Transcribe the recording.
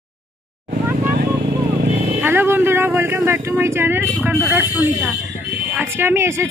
Hello বন্ধুরা, welcome back to my channel Sukanta dot Sunita. আজকে আমি এসেছি।